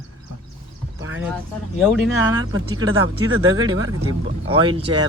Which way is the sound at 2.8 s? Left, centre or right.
Right.